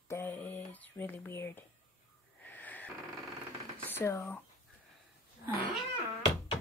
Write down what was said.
That is really weird. So, I.